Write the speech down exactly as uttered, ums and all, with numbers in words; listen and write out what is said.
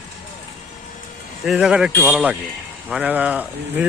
এই জায়গাটা একটু ভালো লাগে, মানে।